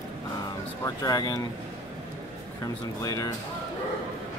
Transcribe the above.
Spark Dragon, Crimson Blader.